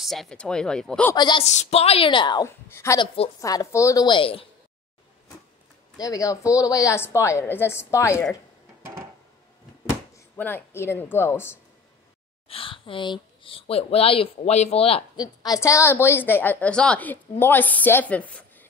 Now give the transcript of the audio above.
7th, 2024. Oh, that's spider now! Had to fold it away. There we go. Fold away that spider. Is that spider? When I eat and glows. Hey, wait, why you fold that? I tell the boys that I saw March 7th.